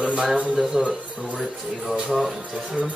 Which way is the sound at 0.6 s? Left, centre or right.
Centre.